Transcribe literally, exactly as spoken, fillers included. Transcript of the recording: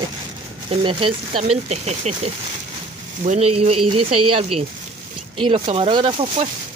Emergenciamente. Bueno, y, y dice ahí alguien, y los camarógrafos pues.